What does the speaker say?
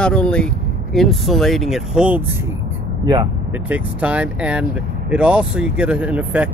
Not only insulating, it holds heat. Yeah. It takes time, and it also, you get an effect.